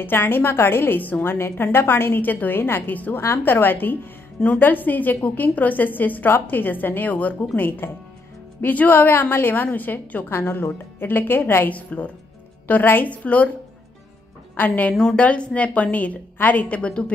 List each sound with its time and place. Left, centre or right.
0.0 s a woman's voice: left
15.0 s a woman's voice: centre